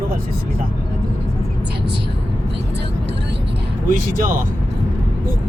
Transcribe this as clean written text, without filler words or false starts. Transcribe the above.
들어갈 수 있습니다. 잠시 후 왼쪽 도로입니다. 보이시죠? 꼭.